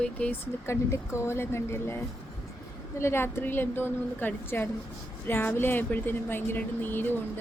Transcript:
കേസിന്റെ കണ്ണിന്റെ കോലം കണ്ടില്ലേ? ഇന്നലെ രാത്രിയിൽ എന്തോ ഒന്ന് വന്ന് കടിച്ചായിരുന്നു. രാവിലെ ആയപ്പോഴത്തേനും ഭയങ്കരമായിട്ട് നീരുമുണ്ട്.